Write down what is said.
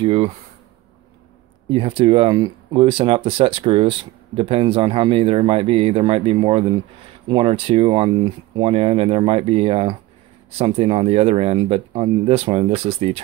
You have to loosen up the set screws. Depends on how many there might be. There might be more than one or two on one end, and there might be something on the other end. But on this one, this is the